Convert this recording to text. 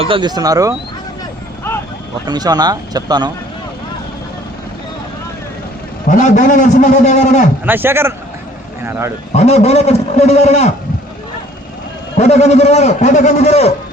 కొలతలు తీస్తున్నారు. ఒక్క నిమిషం అన్న, చెప్తాను. అన్నా గోన నరసింహారెడ్డి గారు. అన్న శేఖర్ ఆయన రాడు. అన్న గోన నరసింహారెడ్డి గారు, కోట కందుకూరు వారు, కోట కందుకూరు.